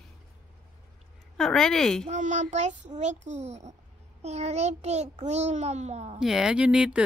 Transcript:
Not ready. Mama, but ready. A little bit green, Mama. Yeah, you need the.